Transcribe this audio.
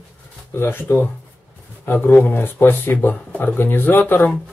За что огромное спасибо организаторам.